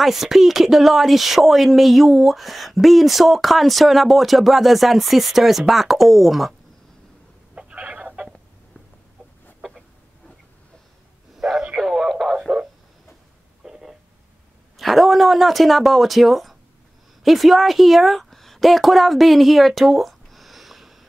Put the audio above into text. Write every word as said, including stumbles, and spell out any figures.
I speak it, the Lord is showing me you being so concerned about your brothers and sisters back home. That's true, Apostle. I don't know nothing about you. If you are here, they could have been here too.